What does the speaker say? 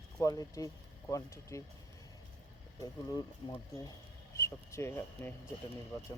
Quality, quantity এগুলোর মধ্যে সবচেয়ে আপনি যেটা নির্বাচন।